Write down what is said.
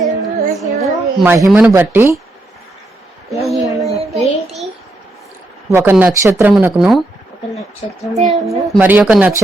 మహిమను బట్టి ఒక నక్షత్రమునకును మరి ఒక.